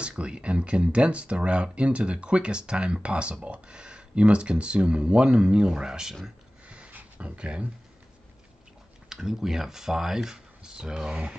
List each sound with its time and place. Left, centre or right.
0.0 s speech: right
6.9 s a sound: right
9.1 s speech: centre